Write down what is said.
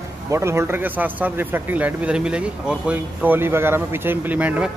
Bottle holder के साथ साथ रिफ्लेक्टिंग लाइट भी इधर ही मिलेगी, और कोई ट्रॉली वगैरह में पीछे इंप्लीमेंट में।